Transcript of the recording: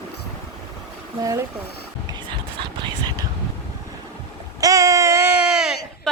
മേളിൽ പോകാം. അടുത്ത സർപ്രൈസ് കേട്ടോ.